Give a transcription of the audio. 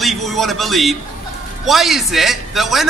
Believe what we want to believe. Why is it that when